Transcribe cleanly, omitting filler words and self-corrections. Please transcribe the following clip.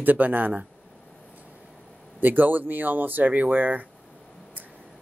The banana. They go with me almost everywhere.